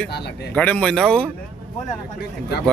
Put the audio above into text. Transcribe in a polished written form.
గడెం పోయిందా?